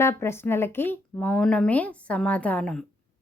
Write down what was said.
ప్రశ్నలకి మౌనమే సమాధానం.